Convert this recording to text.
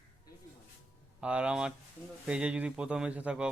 আর আমার পেজে যদি প্রথম এসে থাকো।